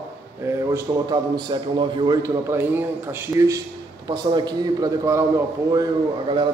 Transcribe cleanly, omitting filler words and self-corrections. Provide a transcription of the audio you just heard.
Hoje estou lotado no CEP 198, na Prainha, em Caxias. Estou passando aqui para declarar o meu apoio à galera.